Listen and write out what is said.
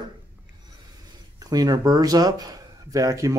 Clean our burrs up, vacuum